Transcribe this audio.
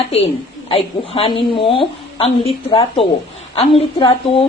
Natin ay kuhanin mo ang litrato. Ang litrato.